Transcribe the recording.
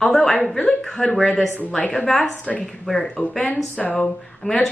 Although I really could wear this like a vest, like I could wear it open, so I'm gonna